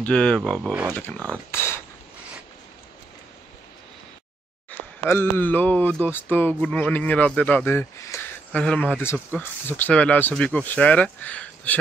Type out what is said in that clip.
जय बाबा बालकनाथ। हेलो दोस्तों, good morning, Radhe Radhe, हर हर महादेव सबको। तो सबसे पहले आज सभी को शहर है, तो।